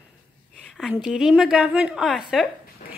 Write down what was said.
I'm Dee Dee McGovern Arthur.